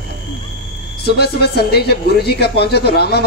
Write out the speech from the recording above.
सुबह सुबह संदेश जब गुरुजी का पहुंचा तो रामा।